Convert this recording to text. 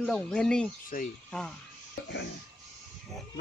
हुए नहीं। सही। हाँ।